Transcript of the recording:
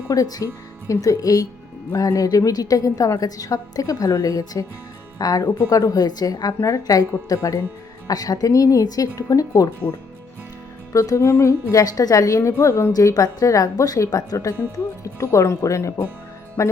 করেছি, কিন্তু এই মানে রেমেডিটা কিন্তু আমার কাছে সব থেকে ভালো লেগেছে আর উপকারও হয়েছে। আপনারা ট্রাই করতে পারেন। আর সাথে নিয়ে নিয়েছি একটুখানি কর্পূর। প্রথমে আমি গ্যাসটা জ্বালিয়ে নেব এবং যেই পাত্রে রাখবো সেই পাত্রটা কিন্তু একটু গরম করে নেব। মানে।